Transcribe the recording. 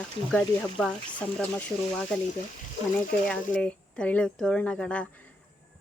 ಯುಗಾದಿ ಹಬ್ಬ ಸಂಭ್ರಮ ಶುರುವಾಗಲಿದೆ. ಮನೆಗೆ ಆಗಲೇ ತರಳು ತೋರಣಗಳ.